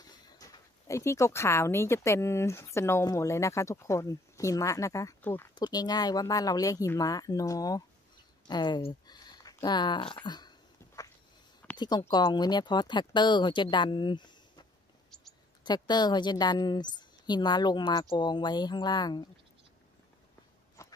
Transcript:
ไอ้ที่ขาวๆนี้จะเป็น snow หมดเลยนะคะ ทุกคนหิมะนะคะ พูดง่ายๆว่าบ้านเราเรียกหิมะเนาะ เออ ก็ ที่กองกองไว้เนี่ยเพราะแทรกเตอร์เขาจะดัน แทรกเตอร์เขาจะดันหิมะลงมากองไว้ข้างล่าง